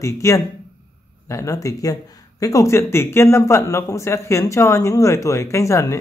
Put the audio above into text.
Tỷ kiên. Đấy, nó tỷ kiên. Cái cục diện tỷ kiên lâm vận nó cũng sẽ khiến cho những người tuổi Canh Dần ấy,